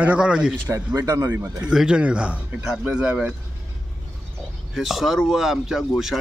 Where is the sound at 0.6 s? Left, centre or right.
Right.